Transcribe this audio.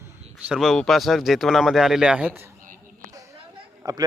सर्व उपासक जेतवनामध्ये आलेले आहेत. आपल्या.